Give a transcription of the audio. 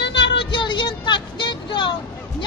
Nenarodil jen tak někdo.